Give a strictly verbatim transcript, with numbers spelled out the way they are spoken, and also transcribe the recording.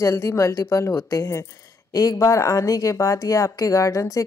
जल्दी मल्टीपल होते हैं। एक बार आने के बाद ये आपके गार्डन से।